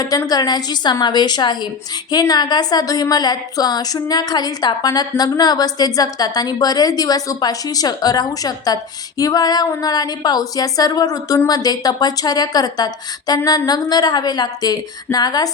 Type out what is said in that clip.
जतन करण्याची समावेश आहे. हे नागा साधू हिमालयात शून्याखालील तापमानात नग्न अवस्थेत जगतात आणि बरेच दिवस उपाशी राहू शकतात. हिवाळा, उन्हाळा आणि पाऊस या सर्व ऋतूंमध्ये तपश्चर्या करतात. त्यांना नग्न राहावे लागते. नागा.